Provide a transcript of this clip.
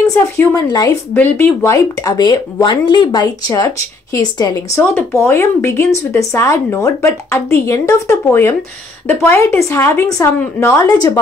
Of human life will be wiped away only by church, he is telling. So the poem begins with a sad note, but at the end of the poem, the poet is having some knowledge about